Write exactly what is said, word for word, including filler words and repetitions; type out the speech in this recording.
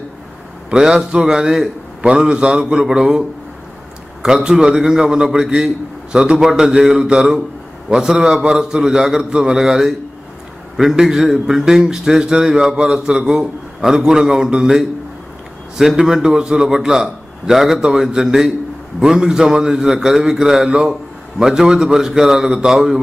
ప్రయాసతో కానీ పనులు సానుకూల పడవు. ఖర్చులు అధికంగా ఉన్నప్పటికీ సర్దుబాటు చేయగలుగుతారు. వస్త్ర వ్యాపారస్తులు జాగ్రత్తతో మెలగాలి. Printing printing stationery వ్యాపారస్తులకు అనుకూలంగా ఉంటుంది. సెంటిమెంట్ వస్తువుల పట్ల జాగ్రత్త వహించండి. భూమికి సంబంధించిన క్రయ విక్రయాల్లో మధ్యవర్తి పరిష్కారాలకు తావు.